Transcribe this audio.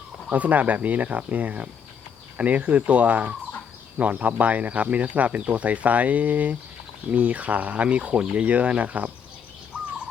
ลักษณะแบบนี้นะครับเนี่ยครับ อันนี้ก็คือตัว หนอนพับใบนะครับ มีลักษณะเป็นตัวใสๆมีขา มีขนเยอะๆนะครับ